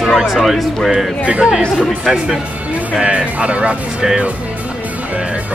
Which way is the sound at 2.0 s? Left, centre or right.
Centre.